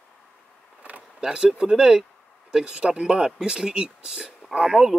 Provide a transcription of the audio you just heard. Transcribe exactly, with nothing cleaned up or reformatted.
That's it for today. Thanks for stopping by Beastly Eats. I'm over.